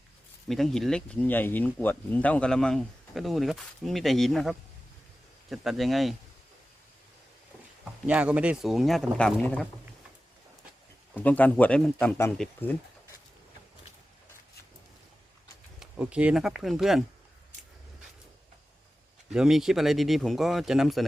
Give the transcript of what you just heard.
มีทั้งหินเล็กหินใหญ่หินกรวดหินเท่ากะละมัง ก็ดูดิครับ มันมีแต่หินนะครับ จะตัดยังไง หญ้าก็ไม่ได้สูงหญ้าต่ำๆนี่นะครับ ผมต้องการหวดให้มันต่ำๆติดพื้น โอเคนะครับเพื่อนๆ เดี๋ยวมีคลิปอะไรดีๆ ผมก็จะนำเสนอ